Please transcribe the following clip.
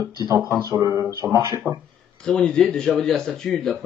Petite empreinte sur le marché, quoi. Très bonne idée, déjà valider la statue de la